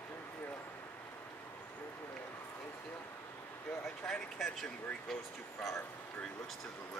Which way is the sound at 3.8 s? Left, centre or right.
Centre.